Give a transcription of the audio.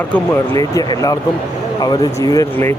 എല്ലാവർക്കും റിലേറ്റ്, എല്ലാവർക്കും അവരുടെ ജീവിതം റിലേറ്റ്.